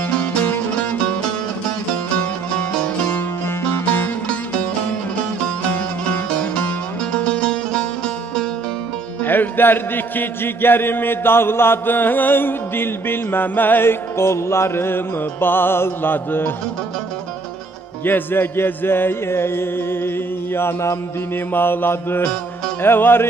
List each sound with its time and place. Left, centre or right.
0.2 s music: left
3.1 s music: left
6.5 s music: centre
9.2 s music: left
18.0 s music: left